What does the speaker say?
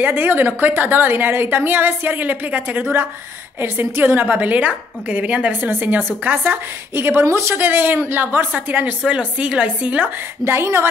Ya te digo que nos cuesta todo el dinero. Y también a ver si alguien le explica a esta criatura el sentido de una papelera, aunque deberían de habérselo enseñado en sus casas, y que por mucho que dejen las bolsas tiradas en el suelo siglos y siglos, de ahí no van.